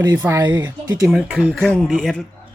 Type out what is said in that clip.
Modify ที่จริงมันคือเครื่อง DS